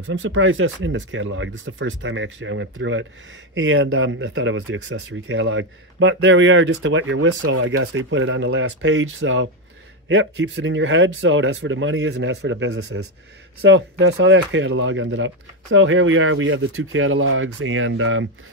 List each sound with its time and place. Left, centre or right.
0.2 s speech: right